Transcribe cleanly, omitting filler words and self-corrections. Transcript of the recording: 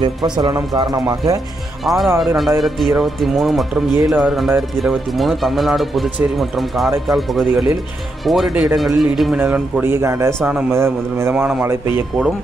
வெப்பச்சலனம் காரணமாக 6/6/2023 மற்றும் 7/6/2023 தமிழ்நாடு, புதுச்சேரி மற்றும் காரைக்கால் பகுதிகளில் ஓரிரு இடங்களில் இடிமின்னலுடன் கூடிய லேசான முதல் மிதமான மழை பெய்யக்கூடும்.